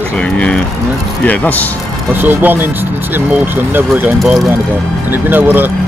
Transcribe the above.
Yeah. Yeah, that's... I saw one instance in Malta, never again by a roundabout. And if you know what a